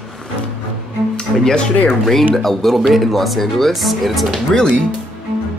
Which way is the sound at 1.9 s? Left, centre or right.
Centre.